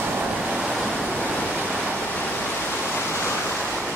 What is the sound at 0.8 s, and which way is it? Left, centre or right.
Waves, centre.